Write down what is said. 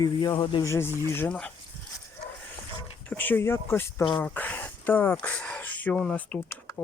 Пів ягоди вже з'їжджено. Так що якось так. Так, що у нас тут?